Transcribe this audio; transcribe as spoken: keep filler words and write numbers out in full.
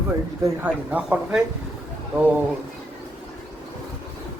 Edit કરીને આજે નાખવાનો છે. તો.